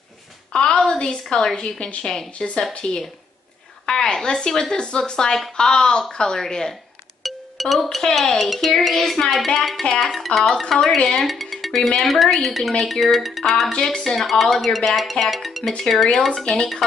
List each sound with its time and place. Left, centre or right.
0.5 s a woman's voice: centre
7.2 s music: centre
8.0 s speech: centre
9.8 s speech: centre
10.1 s speech: centre
11.2 s speech: centre
13.7 s speech: centre
16.5 s speech: centre